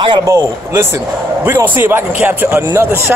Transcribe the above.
I got a bowl. Listen, we're going to see if I can capture another shot.